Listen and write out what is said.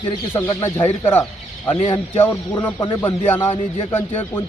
अतिरेकी संघटना जाहीर करा आणि यांच्यावर पूर्णपणे बंदी आणा आणि जे कांचे कोण.